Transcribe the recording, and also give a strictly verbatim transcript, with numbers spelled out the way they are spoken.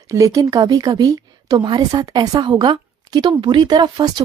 लेकिन कभी कभी तुम्हारे साथ ऐसा होगा कि तुम बुरी तरह फंस।